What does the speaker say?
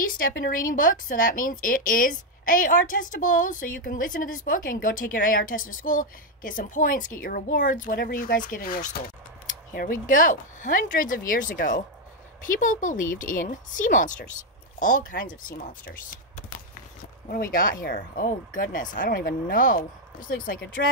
Step into reading books, so that means it is AR testable, so you can listen to this book and go take your AR test at school, get some points, get your rewards, whatever you guys get in your school. Here we go. Hundreds of years ago, people believed in sea monsters. All kinds of sea monsters. What do we got here? Oh, goodness, I don't even know. This looks like a dragon.